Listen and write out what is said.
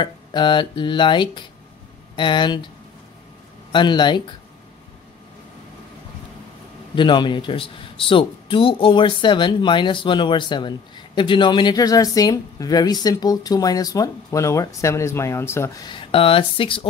Like and unlike denominators. So 2 over 7 minus 1 over 7. If denominators are same, very simple, 2 minus 1, 1 over 7 is my answer. 6